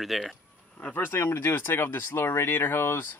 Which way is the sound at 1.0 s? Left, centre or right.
Left.